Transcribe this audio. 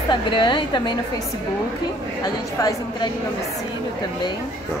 Instagram e também no Facebook. A gente faz entrega em domicílio também. Tá.